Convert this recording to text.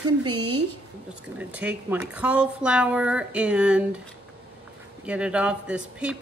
Can be. I'm just going to take my cauliflower and get it off this paper.